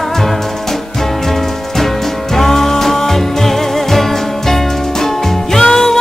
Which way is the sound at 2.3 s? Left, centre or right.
Centre.